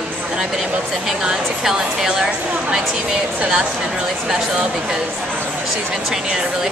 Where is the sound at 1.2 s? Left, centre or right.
Centre.